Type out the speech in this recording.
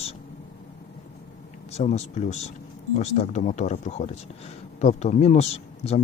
Це у нас плюс. Ось так до мотора проходить. Тобто мінус.